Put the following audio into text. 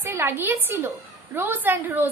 সে লাগিয়েছিল রোজ অ্যান্ড রোজ।